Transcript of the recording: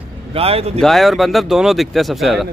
गाय तो गाय और बंदर दोनों दिखते हैं सबसे ज्यादा।